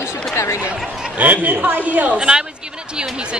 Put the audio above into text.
You should put that right here. And here. High heels. And I was giving it to you, and he said,